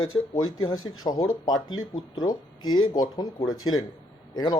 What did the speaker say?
রয়েছে ঐতিহাসিক শহর পাটলিপুত্র কে গঠন করেছিলেন? এখানে।